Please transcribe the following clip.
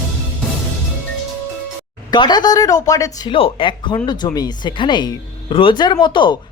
কাঁটাতারের ওপারে ছিল একখণ্ড জমি, সেখানেই রোজের মতো।